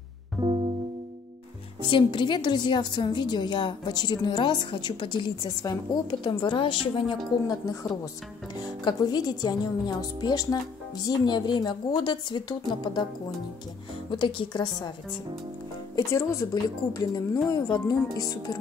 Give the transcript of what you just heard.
Всем привет, друзья! В своем видео я в очередной раз хочу поделиться своим опытом выращивания комнатных роз. Как вы видите, они у меня успешно в зимнее время года цветут на подоконнике. Вот такие красавицы. Эти розы были куплены мною в одном из супермаркетов.